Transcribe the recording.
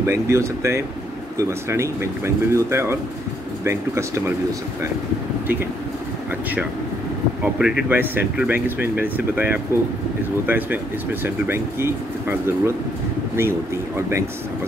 Bank भी हो सकता है, कोई मसला नहीं, bank to bank में भी होता है और bank to customer भी हो सकता है, ठीक है। अच्छा, operated by central bank, इसमें मैंने से बताया आपको इस होता है, इसमें सेंट्रल बैंक की खास ज़रूरत नहीं होती और बैंक्स आपस।